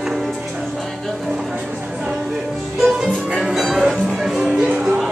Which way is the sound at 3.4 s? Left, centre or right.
Centre.